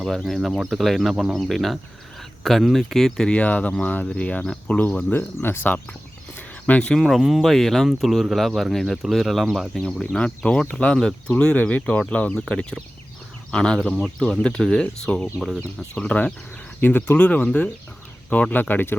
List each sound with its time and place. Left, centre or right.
0.0 s speech: centre
3.2 s speech: left
5.1 s speech: left
6.3 s a sound: left
7.0 s speech: centre; by 12.3 s left
13.5 s speech: centre
16.8 s speech: left
18.5 s speech: left